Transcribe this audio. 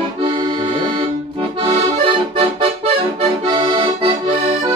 (no speech)